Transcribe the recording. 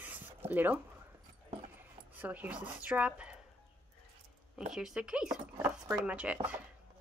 Little. So here's the strap and here's the case. That's pretty much it.